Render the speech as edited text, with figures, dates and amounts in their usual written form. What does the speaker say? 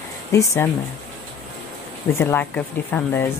This summer. With the lack of defenders,